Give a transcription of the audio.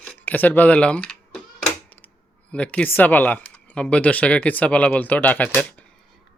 Cassette বাজালাম, কিচ্ছা পালা, 90 দশকের কিচ্ছা পালা বলতো ডাকাতের।